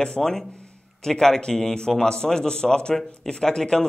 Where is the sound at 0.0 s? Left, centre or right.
Left.